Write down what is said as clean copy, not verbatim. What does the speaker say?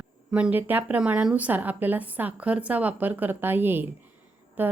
म्हणजे त्या प्रमाणानुसार आपल्याला साखरचा वापर करता येईल. तर.